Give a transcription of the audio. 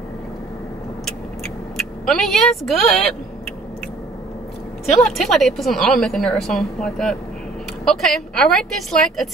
I mean, yeah, it's good. Tastes like they put some almond milk in there or something like that. Okay, I rate this like a